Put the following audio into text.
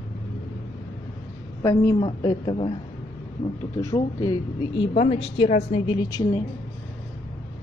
Помимо этого, ну, тут и желтые, и баночки разной величины.